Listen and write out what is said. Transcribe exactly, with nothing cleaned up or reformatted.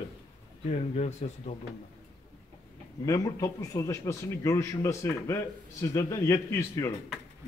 Diğerinin görev süresi dolduğundan. Memur toplu sözleşmesinin görüşülmesi ve sizlerden yetki istiyorum.